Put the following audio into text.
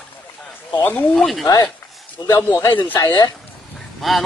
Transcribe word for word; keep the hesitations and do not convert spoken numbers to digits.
ต่อนู่น เฮ้ยมึงไปเอาหมวกให้หนึ่งใส่เลย มา